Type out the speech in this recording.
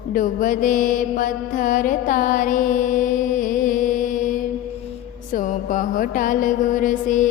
ਡੁੱਬਦੇ ਪੱਥਰ ਤਾਰੇ। ਸੋ ਕਹੋ ਟਲ ਗੁਰ।